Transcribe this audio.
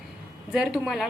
जर तुम्हाला